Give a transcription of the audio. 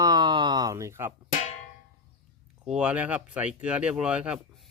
วนี่ครับ คั่วแล้วครับ ใส่เกลือเรียบร้อยครับ